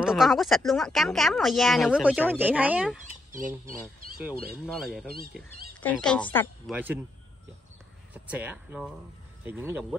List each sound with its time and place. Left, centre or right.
0.0 s speech: centre
3.3 s speech: right
3.8 s speech: centre
5.0 s speech: right
5.3 s speech: centre
8.1 s speech: centre